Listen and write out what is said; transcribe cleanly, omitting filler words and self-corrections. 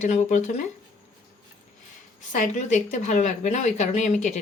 নেবো প্রথমে। সাইডগুলো দেখতে ভালো লাগবে না, ওই কারণেই আমি কেটে।